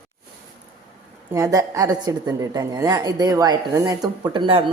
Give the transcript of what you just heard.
ഞാൻ അത് അരച്ചെടുത്തിട്ടുണ്ട് കേട്ടോ. ഞാൻ ഇത് വഴറ്റണ നേരത്തെ ഉപ്പിട്ടുണ്ടായിരുന്നു.